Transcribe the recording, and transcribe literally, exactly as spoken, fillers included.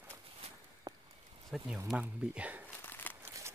Rất nhiều măng bị.